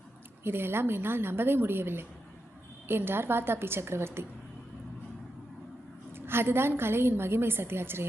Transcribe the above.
இதையெல்லாம் என்னால் நம்பவே முடியவில்லை என்றார் வாதாபி சக்கரவர்த்தி. அதுதான் கலையின் மகிமை சத்யாச்சிரயம்.